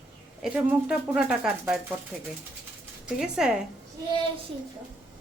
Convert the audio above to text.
এটা মুখটা পুরোটা কাটবা এরপর থেকে, ঠিক আছে? শেষই তো।